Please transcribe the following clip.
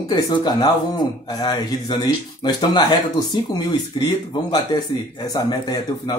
Crescer o canal, vamos agilizando aí. Nós estamos na reta dos 5 mil inscritos. Vamos bater essa meta aí até o final.